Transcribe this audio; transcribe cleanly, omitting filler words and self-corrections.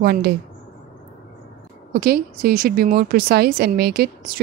1 day. Okay, so you should be more precise and make it